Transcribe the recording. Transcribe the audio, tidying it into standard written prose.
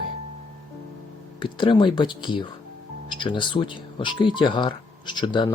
Підтримай батьків, що несуть важкий тягар щоденного.